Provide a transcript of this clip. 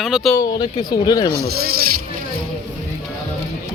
এখনো তো অনেক কিছু উঠে নাই মনে হচ্ছে।